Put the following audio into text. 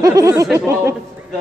12.